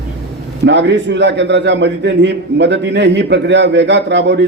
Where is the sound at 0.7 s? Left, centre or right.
Right.